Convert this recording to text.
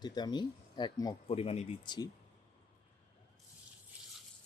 আমি এক মগ পরিমাণই দিচ্ছি।